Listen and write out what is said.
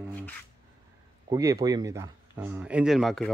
거기에 보입니다. 엔젤 마크가.